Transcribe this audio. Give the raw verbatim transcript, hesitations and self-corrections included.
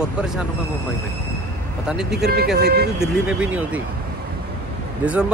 बहुत परेशान हूँ मैं मुंबई में, पता नहीं इतनी गर्मी कैसे इतनी तो दिल्ली में भी नहीं होती। दिसंबर।